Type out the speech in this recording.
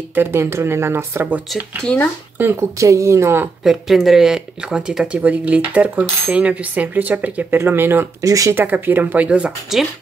Glitter dentro nella nostra boccettina, un cucchiaino per prendere il quantitativo di glitter. Col cucchiaino è più semplice perché perlomeno riuscite a capire un po' i dosaggi.